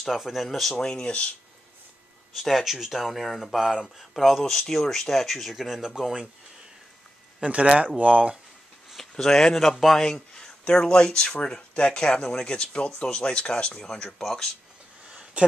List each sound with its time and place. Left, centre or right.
0.0 s speech: centre
0.7 s speech: centre
2.3 s speech: centre
3.5 s speech: centre
4.1 s speech: centre
7.4 s speech: right
9.1 s speech: centre
10.6 s speech: centre
15.0 s a sound: right